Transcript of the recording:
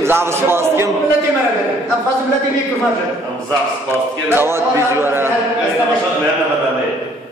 Zaf spas dikim. Miletê me re derê. Em xwazim miletê me kurmanc e. Em zaf spas dikim. Qewet bî ji we re.